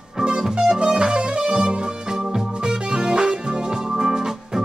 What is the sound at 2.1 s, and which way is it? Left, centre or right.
Music, centre.